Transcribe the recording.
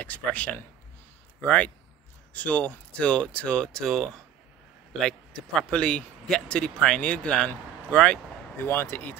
Expression, right? So to properly get to the pineal gland, right, we want to eat.